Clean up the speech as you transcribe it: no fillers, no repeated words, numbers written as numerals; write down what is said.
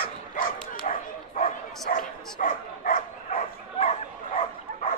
Some council.